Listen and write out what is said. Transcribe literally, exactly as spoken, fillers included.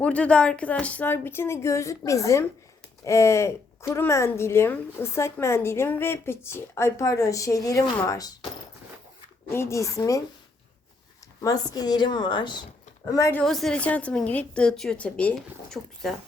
Burada da arkadaşlar bir tane gözlük bezim, e, kuru mendilim, ıslak mendilim ve peçi, ay pardon şeylerim var. Neydi ismi? Maskelerim var. Ömer de o sıra çantamı girip dağıtıyor tabii. Çok güzel.